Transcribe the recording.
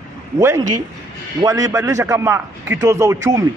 Wengi waliibadilisha kama kitoza uchumi.